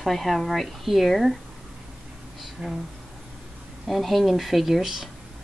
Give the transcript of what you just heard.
I have right here. So, and hanging figures.